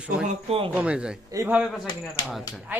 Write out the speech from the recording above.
কখনো কম কমে যায়। এইভাবে বেচা কিনাটা হয়। আচ্ছা।